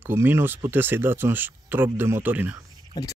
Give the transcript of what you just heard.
Cu minus puteți să-i dați un strop de motorină. Adică.